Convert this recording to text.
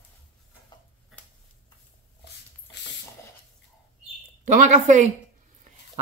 Toma café.